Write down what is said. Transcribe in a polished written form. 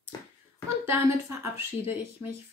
Und damit verabschiede ich mich.